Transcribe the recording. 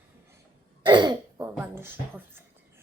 이거 만들 수가 없어요.